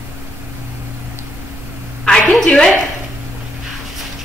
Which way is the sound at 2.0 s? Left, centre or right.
Centre.